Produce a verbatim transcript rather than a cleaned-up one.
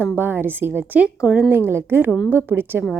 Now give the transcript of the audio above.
சம்பா அரிசி வச்சு குழந்தைங்களுக்கு ரொம்ப பிடிச்ச மாதிரி.